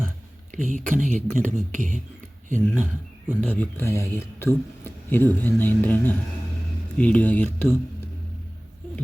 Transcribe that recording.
ಲೇಖನ ಯಜ್ಞದ ಬಗ್ಗೆ ಎನ್ನ ಒಂದು ಅಭಿಪ್ರಾಯ ಆಗಿರ್ತು. ಇದು ಎನ್ನ ಇಂದ್ರನ ವಿಡಿಯೋ ಆಗಿರ್ತು.